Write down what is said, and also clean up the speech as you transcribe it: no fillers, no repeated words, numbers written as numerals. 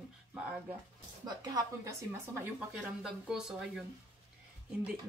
Maaga. But kahapon kasi masama yung pakiramdam ko. So ayun. Hindi.